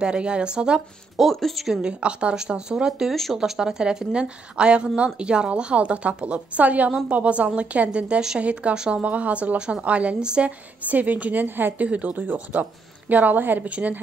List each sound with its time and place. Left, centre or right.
0.0 s a woman's voice: centre
1.1 s speech: centre
1.8 s a woman's voice: centre; by 13.7 s right
13.7 s a woman's voice: right